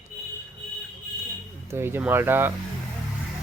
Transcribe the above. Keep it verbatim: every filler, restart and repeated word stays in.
তো এই যে মালটা।